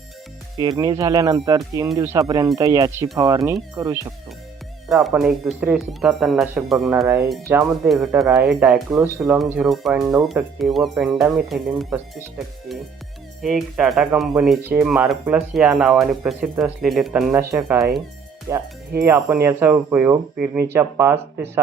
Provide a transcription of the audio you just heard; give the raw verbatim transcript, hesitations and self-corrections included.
पेरणी झाल्यानंतर तीन दिवसापर्यंत याची फवारणी करू शकतो. तर आपण एक दुसरे सुद्धा तणनाशक बघणार आहे, ज्यामध्ये घटक आहे डायक्लोसुलम झिरो पॉईंट नऊ टक्के व पेंडामिथेलिन पस्तीस टक्के. हे एक टाटा कंपनीचे मार्कप्लस या नावाने प्रसिद्ध असलेले तणनाशक आहे. या हे आपण याचा उपयोग पेरणीच्या पाच ते सात.